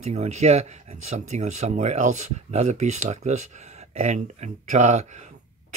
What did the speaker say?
On here and something on somewhere else, another piece like this, and try.